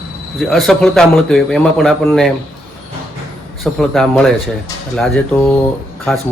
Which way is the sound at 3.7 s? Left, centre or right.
Centre.